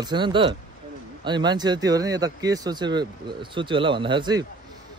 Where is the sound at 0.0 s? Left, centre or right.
Centre.